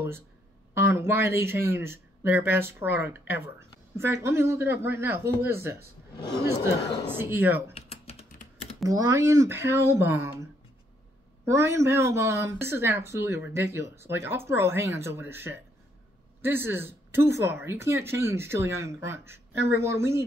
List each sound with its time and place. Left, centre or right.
0.7 s speech: centre
7.1 s speech: centre
7.7 s typing: left
8.8 s speech: centre
11.4 s speech: centre